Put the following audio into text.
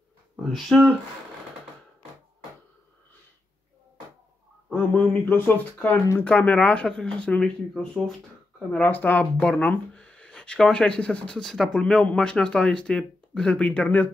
Așa. Am Microsoft camera, așa cred că așa se numește Microsoft, camera asta, habar n-am. Și cam așa este setup-ul meu. Mașina asta este găsită pe internet.